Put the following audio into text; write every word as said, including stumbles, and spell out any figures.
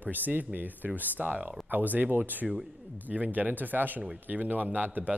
Perceive me through style. I was able to even get into Fashion Week, even though I'm not the best.